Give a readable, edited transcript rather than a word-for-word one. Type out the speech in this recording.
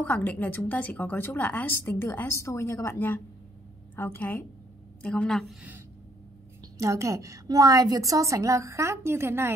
Khẳng định là chúng ta chỉ có cấu trúc là as, tính từ as thôi nha các bạn nha. Ok, được không nào? Ok, ngoài việc so sánh là khác như thế này.